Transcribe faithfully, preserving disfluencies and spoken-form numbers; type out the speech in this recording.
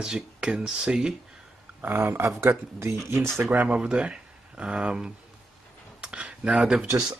As you can see, um, I've got the Instagram over there. Um, now they've just